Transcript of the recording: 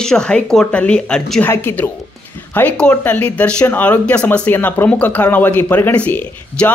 ಹೈಕೋರ್ಟ್ನಲ್ಲಿ ಅರ್ಜಿ ಹಾಕಿದ್ರು. ಹೈಕೋರ್ಟ್ನಲ್ಲಿ ದರ್ಶನ್ ಆರೋಗ್ಯ ಸಮಸ್ಯೆಯನ್ನ ಪ್ರಮುಖ ಕಾರಣವಾಗಿ ಪರಿಗಣಿಸಿ.